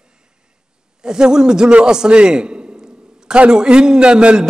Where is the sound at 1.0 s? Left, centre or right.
Centre.